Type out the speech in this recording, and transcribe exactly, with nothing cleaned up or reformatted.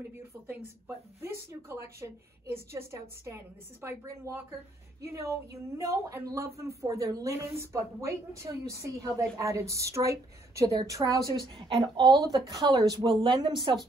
Many beautiful things, but this new collection is just outstanding. This is by Bryn Walker. You know, you know and love them for their linens, but wait until you see how they've added stripe to their trousers, and all of the colors will lend themselves.